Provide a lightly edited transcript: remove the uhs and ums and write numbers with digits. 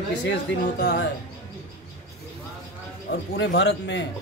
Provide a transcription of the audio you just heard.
विशेष दिन होता है और पूरे भारत में।